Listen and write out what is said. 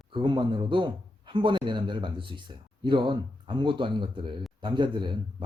그것만으로도 한 번에 내 남자를 만들 수 있어요. 이런 아무것도 아닌 것들을 남자들은